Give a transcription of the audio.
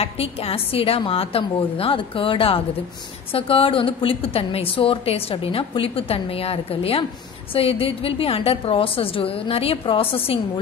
Lactic ஆசிடாக மாற்றும் போது தான் அது கேர்டாக ஆகுது. ஸோ கேர்டு வந்து புளிப்புத்தன்மை, சோர் டேஸ்ட் அப்படின்னா புளிப்புத்தன்மையாக இருக்குது இல்லையா? ஸோ இது it will be under processed, நிறைய ப்ராசஸிங்.